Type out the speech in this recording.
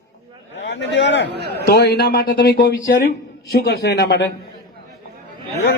તો એના માટે તમે કોઈ વિચાર્યું? શું કરશો એના માટે?